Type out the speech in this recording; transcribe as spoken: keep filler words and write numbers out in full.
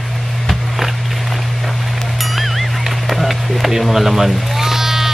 At ito yung mga laman.